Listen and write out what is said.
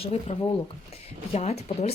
Живий провулок 5, Подольськ.